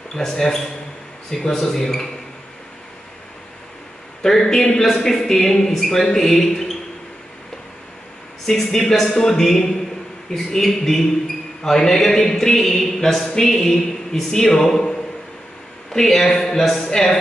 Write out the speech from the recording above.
Plus F is equals to 0. 13 plus 15 is 28. 6d plus 2d is 8d. Okay, negative 3e plus 3e is 0. 3f plus F.